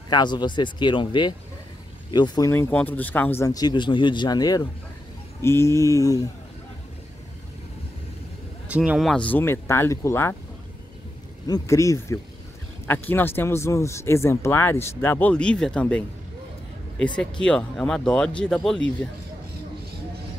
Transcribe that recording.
Caso vocês queiram ver, eu fui no encontro dos carros antigos no Rio de Janeiro e tinha um azul metálico lá, incrível. Aqui nós temos uns exemplares da Bolívia também. Esse aqui, ó, é uma Dodge da Bolívia.